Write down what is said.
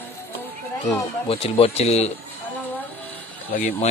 Tuh, bocil-bocil lagi main.